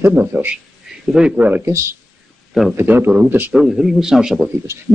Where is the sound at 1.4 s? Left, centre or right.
Right.